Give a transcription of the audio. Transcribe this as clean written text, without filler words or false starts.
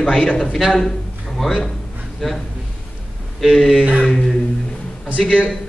Va a ir hasta el final, vamos a ver, ¿ya? Así que.